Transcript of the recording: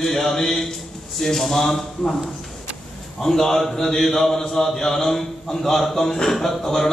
यामि से मम। ಅಂಗಾರ್ಘ್ನದೇದ ಮನಸಾ ಧ್ಯಾನಂ ಅಂಗಾರ್ಕಂ ರಕ್ತವರ್ಣ.